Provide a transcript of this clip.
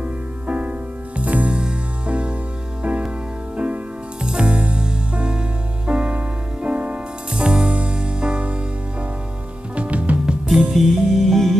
甜甜。